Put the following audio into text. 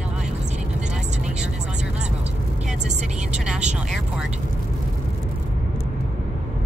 The destination is on your left. Kansas City International Airport.